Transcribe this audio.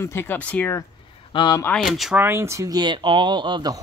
Pickups here. I am trying to get all of the